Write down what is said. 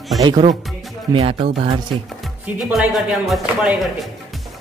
पढ़ाई करो, मैं आता हूँ बाहर से। सीधी पढ़ाई करते हम, अच्छी पढ़ाई करते।